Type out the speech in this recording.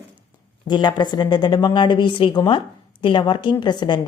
ജില്ലാ president Nedumangad V Sreekumar, ജില്ലാ working president.